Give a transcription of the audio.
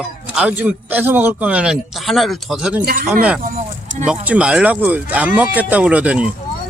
아, 좀 뺏어 먹을 거면은 하나를 더 사든지. 처음에 더 먹어. 먹지 말라고 안 먹겠다고 그러더니.